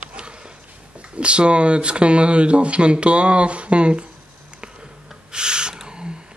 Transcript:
So, jetzt kommen wir wieder auf mein Dorf und.